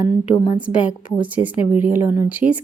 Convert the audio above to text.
1-2 months back post చేసిన వీడియోలో నుంచి.